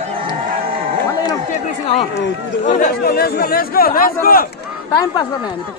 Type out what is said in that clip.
Time pass गर्ने हामी त।